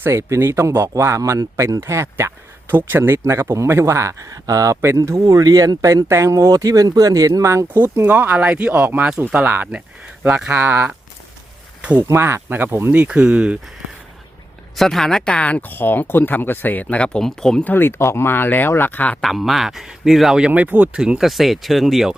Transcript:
ษตรปีนี้ต้องบอกว่ามันเป็นแทบจะทุกชนิดนะครับผมไม่ว่า เป็นทุเรียนเป็นแตงโมที่เพื่อนๆเห็นมังคุดเงาะอะไรที่ออกมาสู่ตลาดเนี่ยราคา ถูกมากนะครับผมนี่คือ สถานการณ์ของคนทำเกษตรนะครับผมผลผลิตออกมาแล้วราคาต่ำมาก นี่เรายังไม่พูดถึงเกษตรเชิงเดี่ยว